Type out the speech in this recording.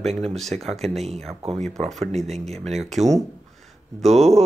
Bank ने मुझसे कहा कि नहीं, आपको हम ये प्रॉफिट नहीं देंगे। मैंने कहा क्यों? दो।